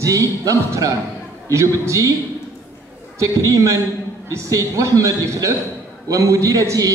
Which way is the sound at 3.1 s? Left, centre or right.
Right.